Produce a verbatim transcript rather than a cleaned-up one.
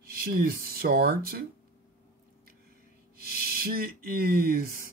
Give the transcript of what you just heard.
She is short. She is.